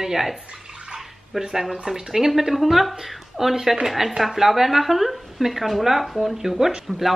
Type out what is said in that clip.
Ja, jetzt wird es langsam ziemlich dringend mit dem Hunger. Und ich werde mir einfach Blaubeeren machen mit Granola und Joghurt.